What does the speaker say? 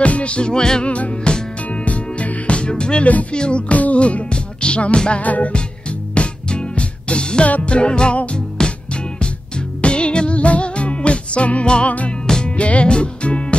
This is when you really feel good about somebody. There's nothing wrong being in love with someone, yeah.